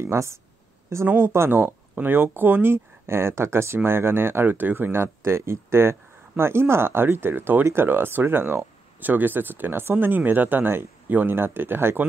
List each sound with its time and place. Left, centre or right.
0.0 s speech: right
1.0 s speech: right
1.3 s speech: right